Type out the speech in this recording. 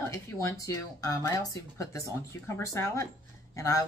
If you want to, I also even put this on cucumber salad, and I